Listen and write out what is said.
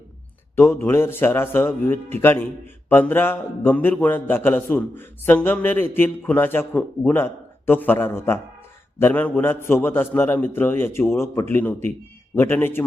तो धुळे शहरासह विविध ठिकाणी 15 गंभीर गुन्ह्यात दाखल असून संगमनेर येथील खुनाच्या गुन्ह्यात तो फरार होता. दरम्यान गुन्ह्यात सोबत असणारा मित्र याची ओळख पटली नव्हती. घटनेची.